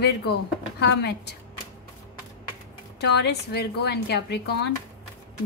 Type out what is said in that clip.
Virgo, Hermit, Taurus, Virgo and Capricorn.